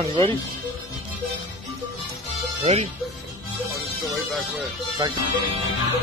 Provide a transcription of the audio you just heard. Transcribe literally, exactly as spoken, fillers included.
You ready? Ready? I'll just go right back where? Back.